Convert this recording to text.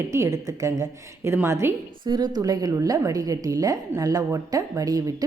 எடுத்துக்கங்க. இது மாதிரி சிறு துளைகள் உள்ள வடிகட்டியில் நல்லா ஒட்ட வடியை விட்டு.